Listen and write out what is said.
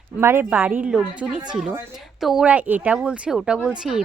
মানে বাড়ির লোকজনই ছিল। তো ওরা এটা বলছে ওটা বলছে।